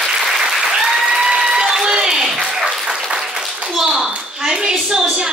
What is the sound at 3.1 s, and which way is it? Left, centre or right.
Applause, centre.